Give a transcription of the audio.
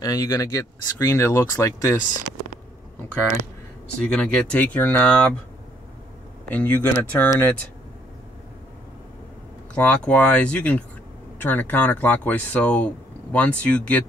And you're gonna get a screen that looks like this. Okay, so you're gonna take your knob and you're gonna turn it clockwise. You can turn it counterclockwise. So once you get